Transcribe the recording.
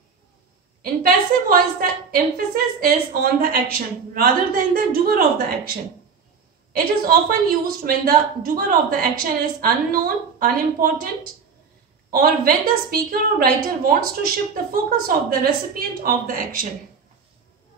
In passive voice, the emphasis is on the action rather than the doer of the action. It is often used when the doer of the action is unknown, unimportant, or when the speaker or writer wants to shift the focus of the recipient of the action.